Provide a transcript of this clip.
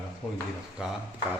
Po, hindi nakaka.